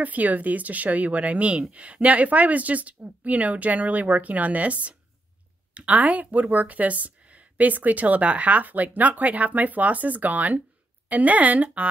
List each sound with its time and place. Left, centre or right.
0.0 s speech: right